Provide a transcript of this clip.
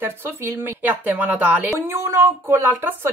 terzo film è a tema Natale, ognuno con l'altra storia.